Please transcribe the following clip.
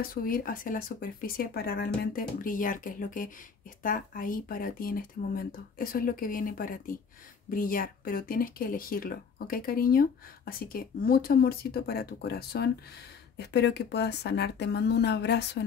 Subir hacia la superficie para realmente brillar, que es lo que está ahí para ti en este momento. Eso es lo que viene para ti, brillar, pero tienes que elegirlo, ¿ok, cariño? Así que mucho amorcito para tu corazón. Espero que puedas sanar. Te mando un abrazo.